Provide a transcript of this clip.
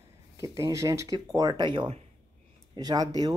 Que tem gente que corta aí, ó. Já deu.